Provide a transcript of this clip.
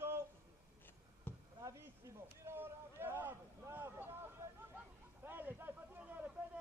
Bravissimo! Bravo, bravo! Belle, dai, fatti vedere, Fede!